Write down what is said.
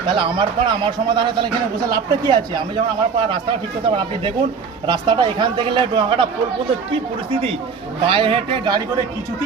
তাহলে আমার পাড়া আমার সমাধানে তাহলে এখানে বসে লাভটা কী আছে? আমি যখন আমার পাড়া রাস্তাটা ঠিক করতে পারবো, আপনি দেখুন রাস্তাটা এখান থেকে ডোহাকাটা পোল পর্যন্ত কী পরিস্থিতি, পায়ে হেঁটে গাড়ি করে কিছুতেই।